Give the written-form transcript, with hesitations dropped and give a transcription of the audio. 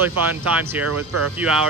Really fun times here for a few hours.